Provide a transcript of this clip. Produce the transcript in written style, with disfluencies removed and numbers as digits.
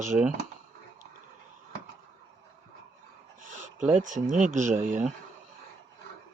W plecy nie grzeje.